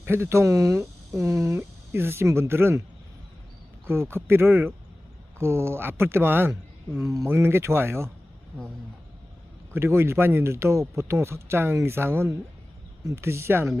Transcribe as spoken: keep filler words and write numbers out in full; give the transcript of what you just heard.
편두통 음, 있으신 분들은 그 커피를 그 아플 때만 음, 먹는 게 좋아요. 어, 그리고 일반인들도 보통 석장 이상은 드시지 않으면.